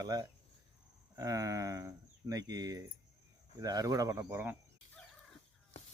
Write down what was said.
இன்னைக்கு இதை அறுவடை பண்ண போகிறோம்.